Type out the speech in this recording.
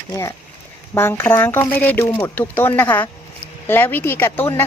เนี่ย บางครั้งก็ไม่ได้ดูหมดทุกต้นนะคะ และวิธีกระตุ้นนะ